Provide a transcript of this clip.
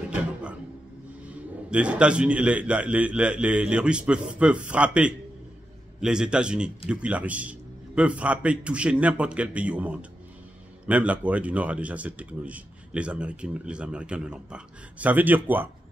Américains n'ont pas. Les États-Unis, les Russes peuvent frapper les États-Unis depuis la Russie. Peuvent frapper, toucher n'importe quel pays au monde. Même la Corée du Nord a déjà cette technologie. Les Américains ne l'ont pas. Ça veut dire quoi?